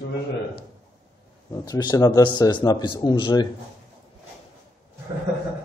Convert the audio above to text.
No, oczywiście na desce jest napis umrzyj.